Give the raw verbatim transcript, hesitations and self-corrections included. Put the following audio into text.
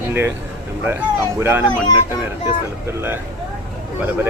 നമ്മുടെ തമ്പുരാനെ മണ്ണിട്ട് നിരത്തിയ സ്ഥലത്തുള്ള പല പല.